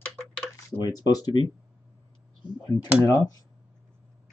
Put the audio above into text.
It's the way it's supposed to be. So go ahead and turn it off.